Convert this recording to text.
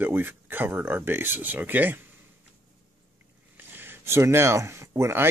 that we've covered our bases, okay? So now, when I